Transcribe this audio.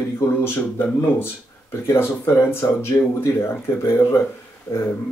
Pericolose o dannose, perché la sofferenza oggi è utile anche per